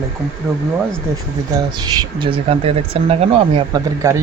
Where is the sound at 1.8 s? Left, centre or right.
Centre.